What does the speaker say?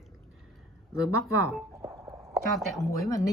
Rồi bóc vỏ, cho tẹo muối và ninh.